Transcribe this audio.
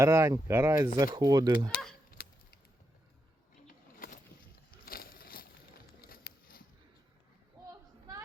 Тарань, карась заходив.